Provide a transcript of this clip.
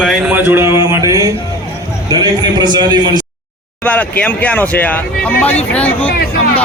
લાઈનમાં જોડાવા માટે દરેકને પ્રસાદી મળશે. કેમ્પ ક્યાંનો છે આ? Ambaji friends group.